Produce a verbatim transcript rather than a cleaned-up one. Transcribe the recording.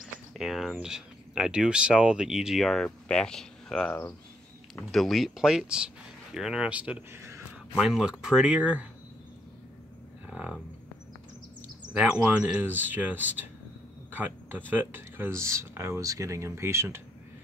And I do sell the E G R back uh, delete plates if you're interested. Mine look prettier. Um, that one is just cut to fit because I was getting impatient.